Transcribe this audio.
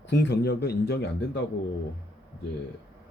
군 경력은 인정이 안 된다고 이제.